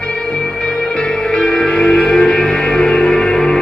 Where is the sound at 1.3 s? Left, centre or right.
Centre.